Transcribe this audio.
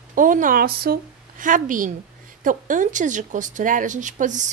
o nosso rabinho. Então, antes de costurar, a gente posiciona.